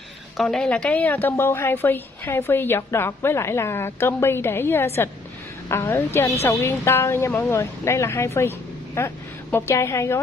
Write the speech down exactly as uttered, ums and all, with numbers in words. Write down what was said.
Còn đây là cái combo hai phi, hai phi giọt đọt với lại là combi để xịt ở trên sầu riêng tơ nha mọi người. Đây là hai phi. Đó, một chai hai gói.